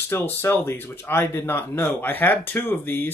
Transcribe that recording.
Still sell these, which I did not know. I had two of these.